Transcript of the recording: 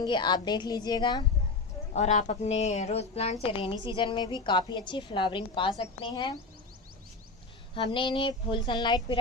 आप देख लीजिएगा। और आप अपने रोज़ प्लांट से रेनी सीजन में भी काफ़ी अच्छी फ्लावरिंग पा सकते हैं। हमने इन्हें फुल सनलाइट पे।